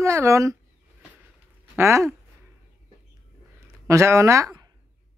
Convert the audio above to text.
Na ron? Ha? Unsa una?